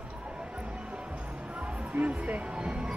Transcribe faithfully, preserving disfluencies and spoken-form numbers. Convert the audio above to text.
No sé.